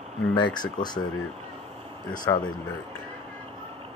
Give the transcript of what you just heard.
Mexico City is how they look.